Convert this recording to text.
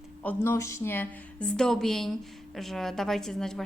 Odnośnie zdobień, że dawajcie znać.